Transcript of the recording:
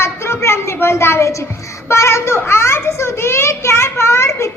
માતૃપ્રેમ નિબંધ આવે છે, પરંતુ આજ સુધી ક્યાંય પણ.